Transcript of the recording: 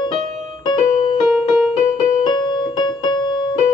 (no speech)